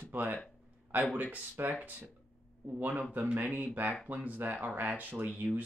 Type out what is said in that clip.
But I would expect one of the many backblings that are actually used